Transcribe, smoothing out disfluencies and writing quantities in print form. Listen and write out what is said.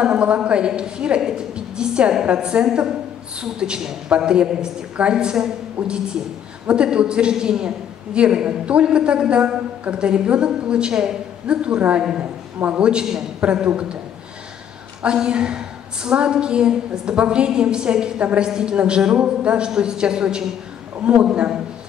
Молока или кефира – это 50% суточной потребности кальция у детей. Вот это утверждение верно только тогда, когда ребенок получает натуральные молочные продукты, а не сладкие, с добавлением всяких там растительных жиров, да, что сейчас очень модно.